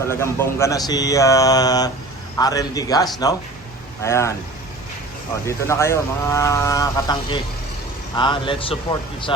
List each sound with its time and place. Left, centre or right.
0.1 s speech: centre
5.5 s speech: centre